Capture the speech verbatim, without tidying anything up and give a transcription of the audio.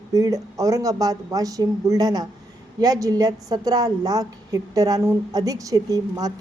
बीड, औरंगाबाद, वाशिम, बुलढाणा या जिल्ह्यात सतरा लाख हेक्टरांहून अधिक शेती माती.